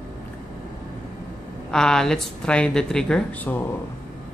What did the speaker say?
Let's try the trigger. So,